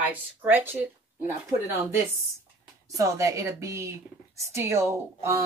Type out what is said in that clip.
I stretch it and I put it on this so that it'll be still.